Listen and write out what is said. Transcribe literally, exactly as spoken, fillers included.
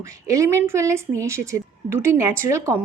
Element wellness নিয়ে এসেছে দুটি ন্যাচারাল।